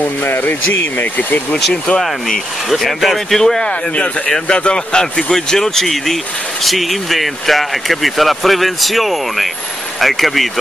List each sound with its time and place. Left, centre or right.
0.0 s speech: left
1.5 s speech: centre
2.0 s speech: centre
3.6 s speech: centre